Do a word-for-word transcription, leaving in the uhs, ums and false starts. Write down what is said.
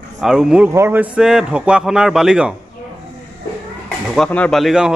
আৰু মোৰ ঘৰ হৈছে ঢকুৱাখনাৰ বালিগাঁও, ঢকুৱাখনাৰ বালিগাঁও।